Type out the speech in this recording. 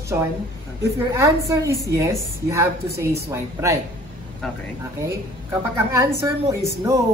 If your answer is yes, you have to say swipe right. Okay. Okay? Kapag ang answer mo is no,